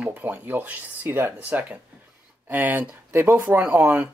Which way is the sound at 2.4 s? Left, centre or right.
Right.